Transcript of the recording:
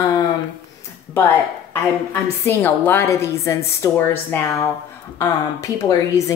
But I'm seeing a lot of these in stores now. People are using